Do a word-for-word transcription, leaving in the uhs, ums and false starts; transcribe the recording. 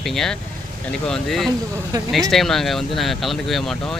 கண்டிப்பாக வந்து next time நாங்கள் வந்து நாங்கள் கலந்துக்கவே மாட்டோம்.